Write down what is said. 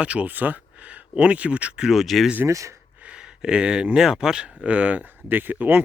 Ağaç olsa 12,5 kilo ceviziniz ne yapar? 10